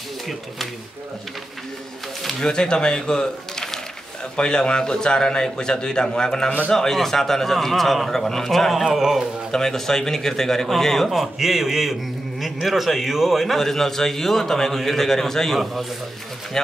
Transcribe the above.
यो चाहिँ तपाईँको पहिला उहाँको 4 आना 1 पैसा 2 दाम उहाँको नाममा छ, अहिले 7 आना जति छ भनेर भन्नुहुन्छ होइन? तपाईँको सही पनि किर्ते गरेको यही हो? यही हो, यही हो, मेरो सही हो होइन, ओरिजिनल सही हो, तपाईँको किर्ते गरेको सही हो। यहाँ।